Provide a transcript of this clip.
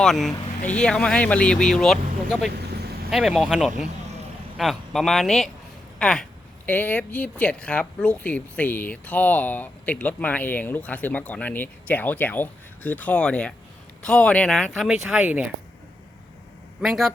อนไอ้เฮียเขามาให้มารีวิวรถ มันก็ไป ให้ไปมองถนน อ้าวประมาณนี้ อ่ะ AF 27ครับ ลูก44ท่อติดรถมาเอง ลูกค้าซื้อมาก่อนหน้านี้ แจ๋วแจ๋วคือท่อเนี่ยนะ ถ้าไม่ใช่เนี่ย แม่งก็